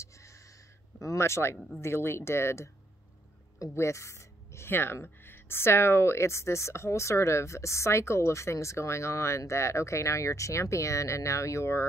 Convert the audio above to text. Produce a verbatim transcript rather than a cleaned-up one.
much like the Elite did with him. So it's this whole sort of cycle of things going on that, okay, now you're champion and now you're